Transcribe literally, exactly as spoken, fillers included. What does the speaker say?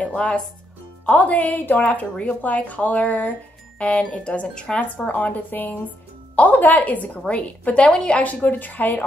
It lasts all day, don't have to reapply color, and it doesn't transfer onto things. All of that is great. But then when you actually go to try it